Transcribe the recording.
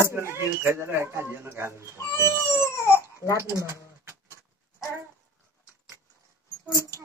ଲାତ ମାର।